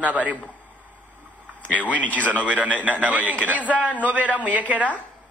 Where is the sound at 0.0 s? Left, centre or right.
Right.